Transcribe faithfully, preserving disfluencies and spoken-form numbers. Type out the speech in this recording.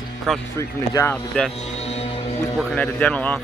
Across the street from the job today. We was working at a dental office.